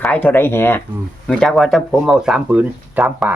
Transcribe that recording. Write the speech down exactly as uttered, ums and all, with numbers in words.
ขายเท่าใดแห อืม รู้จักว่าแต่ผมเอาสามผืนสามปาก